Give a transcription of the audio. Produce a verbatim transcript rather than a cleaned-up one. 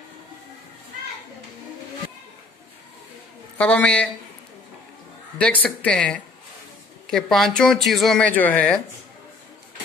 अब हम ये देख सकते हैं कि पांचों चीज़ों में जो है।